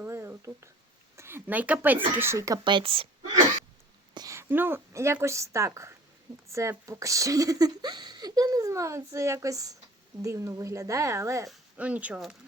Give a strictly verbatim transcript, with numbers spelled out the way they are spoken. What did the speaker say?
Але отут найкапецькіший капець. Ну, якось так. Це поки що. Я не знаю, це якось дивно виглядає, але ну нічого.